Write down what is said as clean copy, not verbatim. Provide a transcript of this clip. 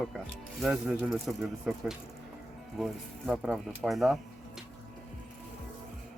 Zaraz zmierzymy sobie wysokość, bo jest naprawdę fajna.